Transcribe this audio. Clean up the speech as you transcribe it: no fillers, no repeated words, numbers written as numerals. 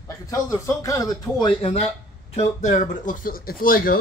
I can tell there's some kind of a toy in that tote there, but it looks it's Lego.